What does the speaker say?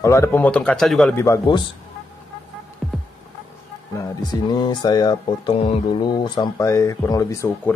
Kalau ada pemotong kaca juga lebih bagus. Nah, di sini saya potong dulu sampai kurang lebih seukuran.